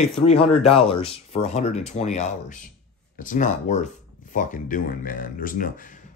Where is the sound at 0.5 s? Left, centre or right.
Centre.